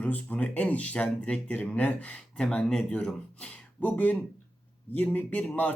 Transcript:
Bunu en içten dileklerimle temenni ediyorum. Bugün 21 Mart.